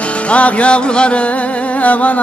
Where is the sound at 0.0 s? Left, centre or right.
Left.